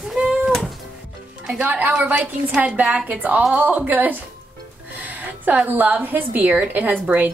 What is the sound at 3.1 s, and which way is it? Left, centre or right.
Speech, right.